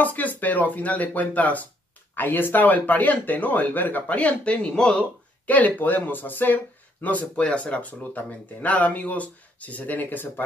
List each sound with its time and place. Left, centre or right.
0.0 s speech: left